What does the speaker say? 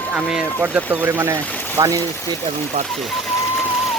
আমি পর্যাপ্ত পরিমাণে পানির স্পিড এবং পাচ্ছি।